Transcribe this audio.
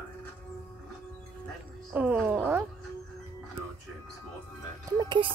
Aww. No, James, more than that. Come kiss.